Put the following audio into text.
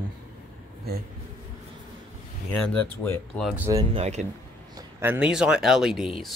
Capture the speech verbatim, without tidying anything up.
Okay. Yeah, that's where it plugs in. I can, and these are L E Ds.